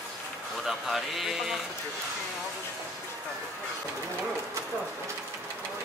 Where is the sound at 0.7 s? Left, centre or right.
Centre.